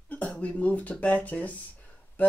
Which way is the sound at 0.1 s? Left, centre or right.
Centre.